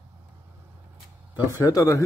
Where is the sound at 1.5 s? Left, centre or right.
Left.